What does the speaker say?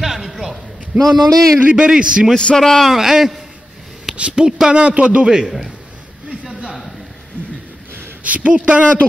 Cani proprio. No, no, lei è liberissimo e sarà sputtanato a dovere. Lei si azzardi. Sputtanato.